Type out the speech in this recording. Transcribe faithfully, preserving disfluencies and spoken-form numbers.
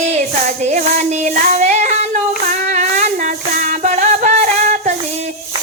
સજીવની લાવે હનુમાન, સાંભળો ભરતજી.